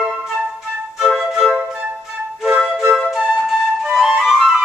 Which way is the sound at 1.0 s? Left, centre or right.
Centre.